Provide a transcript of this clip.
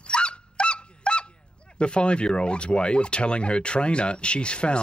The 5-year-old's way of telling her trainer she's found